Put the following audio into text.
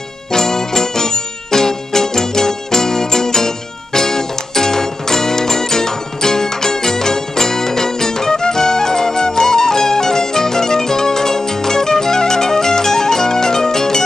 (no speech)